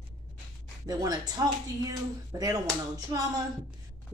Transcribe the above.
They want to talk to you, but they don't want no drama.